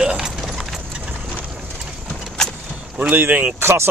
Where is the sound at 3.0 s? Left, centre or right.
Right.